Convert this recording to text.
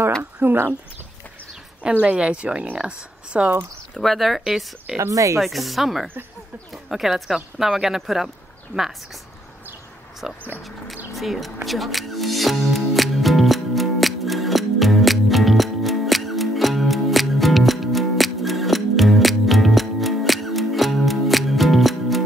Laura Humland and Leia is joining us. So the weather is amazing, like summer. Okay, let's go. Now we're gonna put up masks. So yeah, see you soon.